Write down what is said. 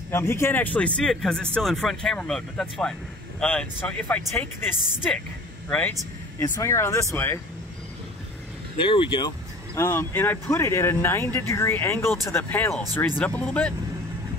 He can't actually see it because it's still in front camera mode, but that's fine. So if I take this stick, right, and swing around this way, there we go. And I put it at a 90-degree angle to the panel. So raise it up a little bit.